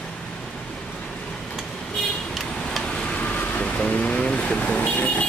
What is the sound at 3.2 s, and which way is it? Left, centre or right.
Vehicle, left.